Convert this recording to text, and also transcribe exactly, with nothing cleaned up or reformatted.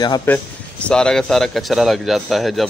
यहाँ पे सारा का सारा कचरा लग जाता है जब।